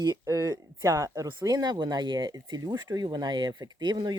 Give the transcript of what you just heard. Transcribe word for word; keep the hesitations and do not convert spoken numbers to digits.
І е, ця рослина, вона є цілющою, вона є ефективною.